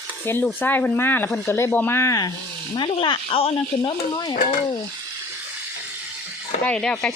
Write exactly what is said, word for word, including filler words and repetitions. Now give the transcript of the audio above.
เห็นลูกชายเพิ่นมาแล้วเพิ่นก็เลยบ่มา มาลูกละเอาอันนั้นขึ้นเนาะมันน้อยเออใกล้แล้วใกล้